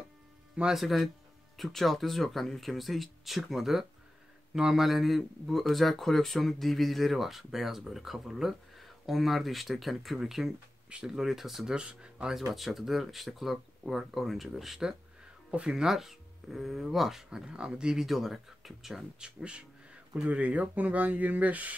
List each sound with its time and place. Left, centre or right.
0.7 s a man's voice: centre
10.1 s speech: centre
11.6 s speech: right
12.3 s a man's voice: centre
15.5 s speech: right
15.8 s speech: centre
17.3 s speech: right
18.0 s a man's voice: centre
19.1 s speech: right
20.2 s speech: right